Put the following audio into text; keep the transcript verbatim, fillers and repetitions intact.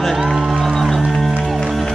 เลย